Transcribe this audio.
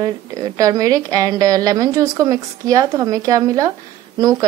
Turmeric and lemon juice को mix किया तो हमें क्या मिला, नो।